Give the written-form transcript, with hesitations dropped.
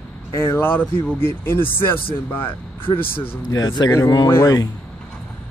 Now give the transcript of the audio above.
And a lot of people get intercepted by criticism. Yeah, take it the wrong way.